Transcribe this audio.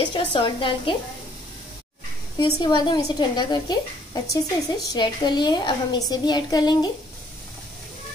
और सॉल्ट डाल के फिर उसके बाद हम इसे ठंडा करके अच्छे से इसे श्रेड कर लिए है। अब हम इसे भी ऐड कर लेंगे।